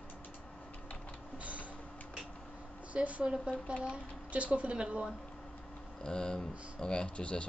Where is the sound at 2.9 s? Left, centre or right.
Right.